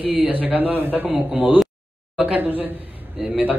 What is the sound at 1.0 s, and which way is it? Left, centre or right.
Speech, centre.